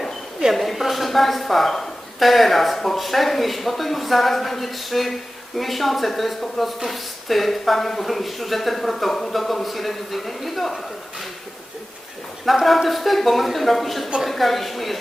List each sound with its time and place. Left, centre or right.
0.5 s a woman's voice: centre
12.5 s a woman's voice: centre